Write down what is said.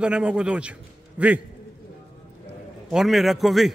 Da ne mogu da uđem. Vi. On mi je rekao vi.